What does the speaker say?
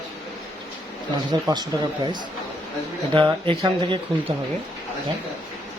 ৮,৫০০ টাকা প্রাইস। এটা এখান থেকে খুলতে হবে। হ্যাঁ।